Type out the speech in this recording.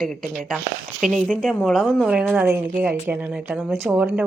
കിട്ടും കേട്ടോ. പിന്നെ ഇതിന്റെ മുളകെന്ന് പറയുന്നത് അത് എനിക്ക് കഴിക്കാനാണ് കേട്ടോ. നമ്മൾ ചോറിന്റെ.